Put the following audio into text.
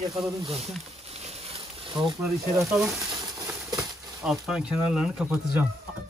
Yakaladım zaten. Tavukları içeri atalım. Alttan kenarlarını kapatacağım.